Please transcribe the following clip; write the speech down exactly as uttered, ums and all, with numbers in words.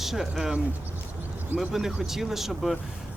Ем, Ми би не хотіли, щоб.